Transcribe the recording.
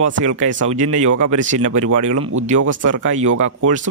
വാസികൾക്കായി സൗജന്യ യോഗ പരിശീലന പരിപാടികളും ഉദ്യോഗസ്ഥർക്കായി യോഗ കോഴ്സും.